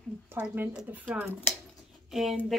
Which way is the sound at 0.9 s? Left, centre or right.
Right.